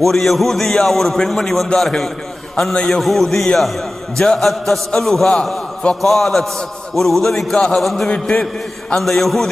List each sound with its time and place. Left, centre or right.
0.0 s a man's voice: centre
3.0 s a man's voice: centre